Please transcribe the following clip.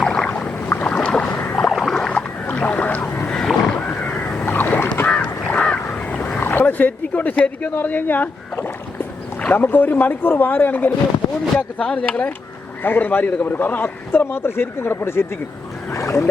ഞങ്ങളെ ശരിക്കൊണ്ട് ശരിക്കും പറഞ്ഞു കഴിഞ്ഞാൽ നമുക്ക് ഒരു മണിക്കൂർ വാരുകയാണെങ്കിൽ ഒരു 3 ചാക്ക് സാധനം ഞങ്ങളെ നമുക്കിവിടുന്ന് വാരിയെടുക്കാൻ പറ്റും. കാരണം അത്രമാത്രം ശരിക്കും കിടപ്പുണ്ട് ശരിക്കും. എന്റെ.